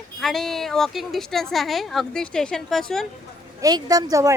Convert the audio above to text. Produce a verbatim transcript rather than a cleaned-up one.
आणि walking distance आहे, अगदी स्टेशनपासून एकदम जवळ.